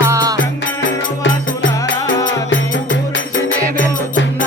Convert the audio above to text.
గంగానగరం వాసులారా, నీ ఊరిడిసి వెళ్తున్నా.